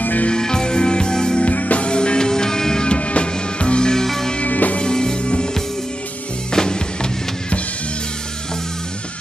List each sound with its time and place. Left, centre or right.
0.3 s music: left
1.4 s music: left
1.9 s music: left
2.9 s music: left
3.9 s music: centre
4.5 s music: left
4.9 s music: left
6.5 s music: left